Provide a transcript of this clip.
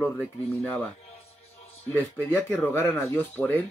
Los recriminaba. Les pedía que rogaran a Dios por él.